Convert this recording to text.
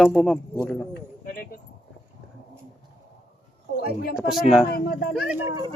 Lang po, ma'am. Ulo lang. Tapos na. Madali na.